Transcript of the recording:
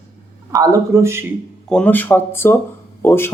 আলোক রশ্মি কোনো স্বচ্ছ ও।